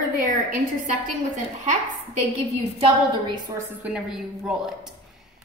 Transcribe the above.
They're intersecting with a hex, they give you double the resources whenever you roll it.